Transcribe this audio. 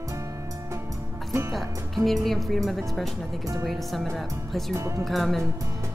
I think that community and freedom of expression, I think, is a way to sum it up. A place where people can come and